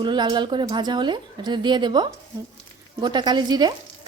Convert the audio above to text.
লাল লাল করে ভাজা হলে এটা দিয়ে দেব গোটা কালি জিরে।